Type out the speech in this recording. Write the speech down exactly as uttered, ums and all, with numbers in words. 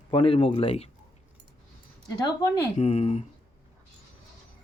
পনির মোগলাই। এটাও পনির। হুম।